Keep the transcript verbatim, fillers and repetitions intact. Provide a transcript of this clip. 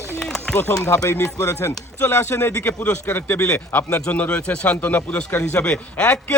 প্রথম ধাপেই মিস করেছেন। চলে আসেন এইদিকে পুরস্কারের টেবিলে। আপনার জন্য রয়েছে সান্ত্বনা পুরস্কার হিসাবে এক।